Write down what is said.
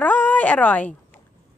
ร่อยอร่อย